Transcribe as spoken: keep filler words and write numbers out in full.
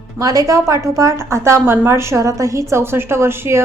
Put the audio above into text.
मालेगाव पाठोपाठ आता मनमाड शहरातही चौसष्ट वर्षीय.